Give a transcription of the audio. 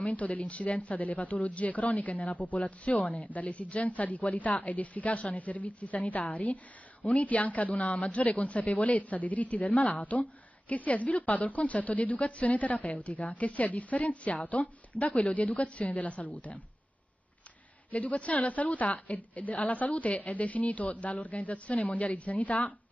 L'aumento dell'incidenza delle patologie croniche nella popolazione, dall'esigenza di qualità ed efficacia nei servizi sanitari, uniti anche ad una maggiore consapevolezza dei diritti del malato, che si è sviluppato il concetto di educazione terapeutica, che si è differenziato da quello di educazione della salute. L'educazione alla salute è definito dall'Organizzazione Mondiale di Sanità.